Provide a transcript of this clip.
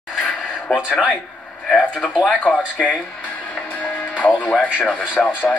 Well, tonight, after the Blackhawks game, call to action on the South Side.